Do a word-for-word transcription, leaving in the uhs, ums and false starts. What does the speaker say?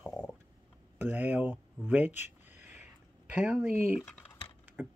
Called Blair Witch. Apparently,